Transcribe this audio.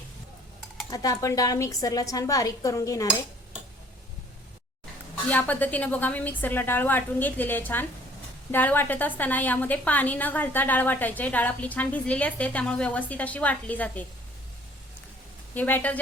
आता आपण डाळ मिक्सरला छान बारीक करून घेणार आहे. या पद्धतीने बघा, मी मिक्सरला डाळ वाटून घेतलेली आहे छान. डाळ वाटत असताना यामध्ये पाणी न घालता डाळ वाटायची. डाळ आपली छान भिजलेली असते, त्यामुळे व्यवस्थित अशी वाटली जाते. हे बॅटर.